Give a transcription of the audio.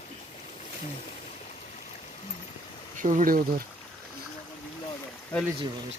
Video उधर। लीजिए।